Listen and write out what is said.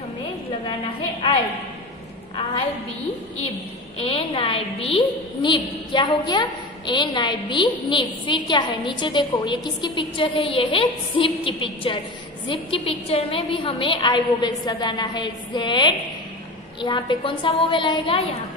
हमें लगाना है I, I B इब, N I B nib. क्या हो गया? N I B nib. फिर क्या है, नीचे देखो ये किसकी पिक्चर है, ये है जिप की पिक्चर। जिप की पिक्चर में भी हमें आई वोवेल्स लगाना है। जेड, यहाँ पे कौन सा वोवेल आएगा, यहाँ पे।